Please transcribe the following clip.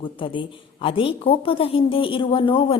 ಹೋಗುತ್ತದೆ. ಅದೇ ಕೋಪದ ಹಿಂದೆ ಇರುವ ನೋವನ್ನು.